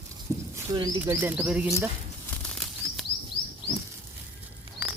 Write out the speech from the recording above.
చూడండి గడ్డి ఎంత పెరిగిందో.